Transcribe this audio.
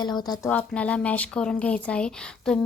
होता तो आपल्याला मॅश करून घ्यायचा आहे. तुम्ही.